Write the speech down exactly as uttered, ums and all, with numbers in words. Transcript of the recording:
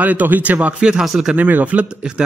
तौहीद से वाकफियत हासिल करने में गफलत इख्तियार।